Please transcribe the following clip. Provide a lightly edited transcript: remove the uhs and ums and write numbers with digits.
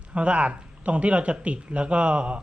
ทำความสะอาดตรงที่เราจะติดแล้วก็